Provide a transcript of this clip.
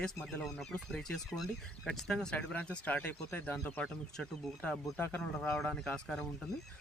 Days మధ్యలో ఉన్నప్పుడు spray చేసుకోండి. ఖచ్చితంగా side branches start అయిపోతాయి. దాంతోపాటు మీకు చెట్టు బుట్టాకరంలో రావడానికి ఆస్కారం ఉంటుంది.